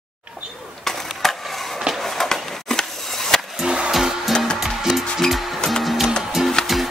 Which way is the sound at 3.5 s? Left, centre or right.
Centre.